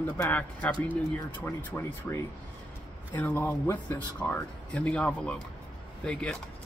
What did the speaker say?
The back, Happy New Year 2023. And along with this card, in the envelope, they get